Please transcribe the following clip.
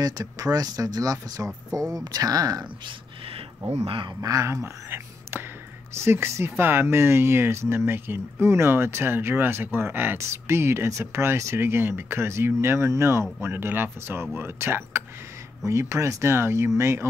To press the Dilophosaur 4 times. Oh my, my, my. 65 million years in the making. Uno attack Jurassic World adds speed and surprise to the game because you never know when the Dilophosaur will attack. When you press down, you may